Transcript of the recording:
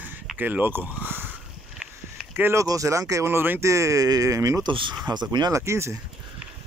Qué loco. Qué loco, serán que unos 20 minutos hasta Cuñala, 15.